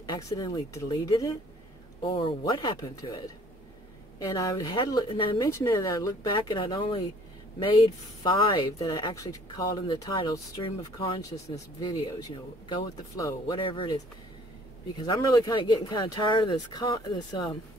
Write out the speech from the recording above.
Accidentally deleted it or what happened to it. And I mentioned it, I looked back and I'd only made 5 that I actually called in the title Stream of Consciousness videos, you know, go with the flow, whatever it is. Because I'm really kind of getting kind of tired of this.